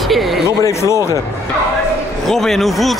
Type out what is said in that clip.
Robin heeft verloren. Robin, hoe voelt